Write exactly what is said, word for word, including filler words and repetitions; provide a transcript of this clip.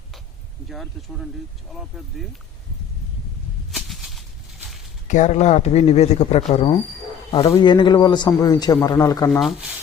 జాగ్రత్త చూడండి, చాలా పెద్ద. కేరళ అటవీ నివేదిక ప్రకారం అడవి ఏనుగుల వల్ల సంభవించే మరణాల కన్నా.